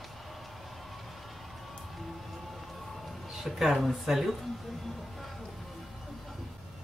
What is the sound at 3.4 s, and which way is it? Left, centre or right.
Speech, centre.